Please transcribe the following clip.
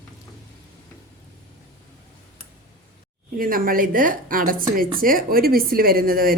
ഇനി നമ്മളിത് അടച്ച് വെച്ച് ഒരു വിസിൽ വരുന്നത് വരെ.